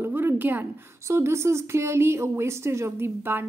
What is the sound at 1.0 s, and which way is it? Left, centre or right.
A woman's voice, right.